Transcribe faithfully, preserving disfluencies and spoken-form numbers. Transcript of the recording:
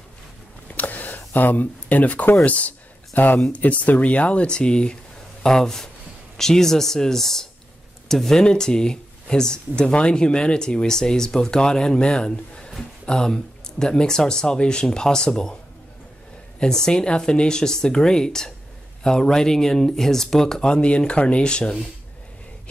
Um, and of course, um, it's the reality of Jesus's divinity, his divine humanity, we say he's both God and man, um, that makes our salvation possible. And Saint Athanasius the Great, uh, writing in his book on the Incarnation,